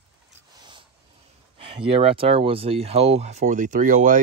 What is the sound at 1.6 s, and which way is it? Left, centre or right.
Speech, centre.